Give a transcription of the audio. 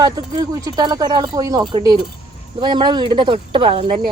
ഭാഗത്തേക്ക് കുഴിച്ചിട്ടാലൊക്കെ ഒരാൾ പോയി നോക്കേണ്ടി വരും. ഇതിപ്പോൾ നമ്മുടെ വീടിന്റെ തൊട്ട് ഭാഗം തന്നെ.